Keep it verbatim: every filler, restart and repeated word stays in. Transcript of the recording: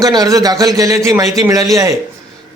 अर्ज दाखल केल्याची माहिती मिळाली आहे.